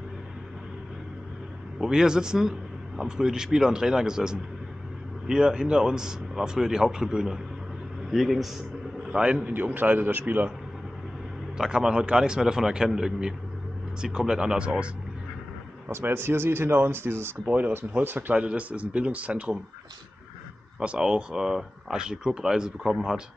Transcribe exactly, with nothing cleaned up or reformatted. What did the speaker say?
Wo wir hier sitzen, haben früher die Spieler und Trainer gesessen. Hier hinter uns war früher die Haupttribüne. Hier ging's rein in die Umkleide der Spieler. Da kann man heute gar nichts mehr davon erkennen irgendwie. Sieht komplett anders aus. Was man jetzt hier sieht hinter uns, dieses Gebäude, was mit Holz verkleidet ist, ist ein Bildungszentrum, was auch äh, Architekturpreise bekommen hat.